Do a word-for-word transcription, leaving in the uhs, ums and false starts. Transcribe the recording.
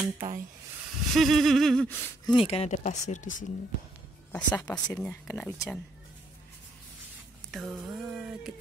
Pantai. Ini kan ada pasir di sini. Basah pasirnya kena hujan. Tuh, kita.